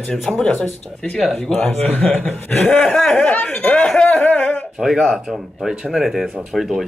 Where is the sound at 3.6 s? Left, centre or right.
Centre.